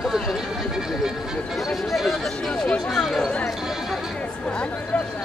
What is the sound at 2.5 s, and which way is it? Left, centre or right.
Speech, centre.